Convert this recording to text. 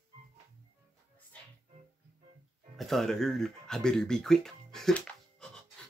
I thought I heard her. I better be quick.